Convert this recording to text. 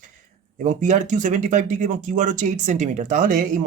এবং PRQ 75 degree এবং QR হচ্ছে 8 সেন্টিমিটার। তাহলে এই